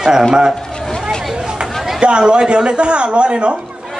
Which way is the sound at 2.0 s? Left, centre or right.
Right.